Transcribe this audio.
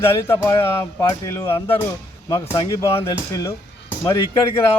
దళిత పార్టీలు అందరూ మాకు సంఘీభావం తెలిసింళ్ళు. మరి ఇక్కడికి.